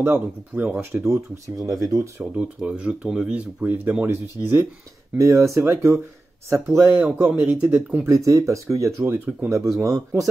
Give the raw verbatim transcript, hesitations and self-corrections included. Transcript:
Donc vous pouvez en racheter d'autres, ou si vous en avez d'autres sur d'autres jeux de tournevis, vous pouvez évidemment les utiliser. Mais euh, c'est vrai que ça pourrait encore mériter d'être complété parce qu'il y a toujours des trucs qu'on a besoin.